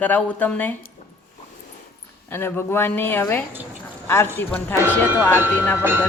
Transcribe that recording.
કરાવું તમને. અને ભગવાનની હવે આરતી પણ થશે, તો આરતીના પણ.